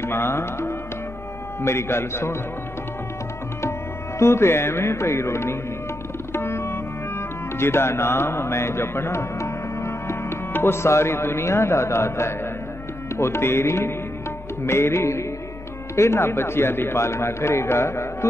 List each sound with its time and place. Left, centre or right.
0.0 s a man's voice: left
4.2 s a man's voice: left